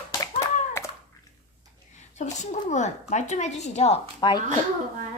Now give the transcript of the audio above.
저기 친구분 말 좀 해주시죠. 마이크.